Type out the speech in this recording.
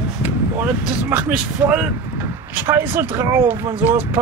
Boah, das macht mich voll scheiße drauf, wenn sowas passiert.